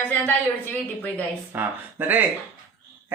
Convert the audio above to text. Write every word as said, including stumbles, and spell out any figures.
പക്ഷെ ഞാൻ തല്ലി പിടിച്ച് വീട്ടിൽ പോയി ഗൈസ്. ആ, എന്നിട്ടേ.